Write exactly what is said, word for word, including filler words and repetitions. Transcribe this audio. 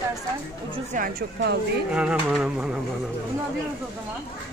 İstersen ucuz yani, çok pahalı değil. Anam anam anam anam. Bunu alıyoruz o zaman.